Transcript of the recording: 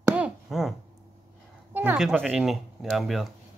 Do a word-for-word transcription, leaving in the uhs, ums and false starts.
Hmm. Hmm. Mungkin pakai ini diambil.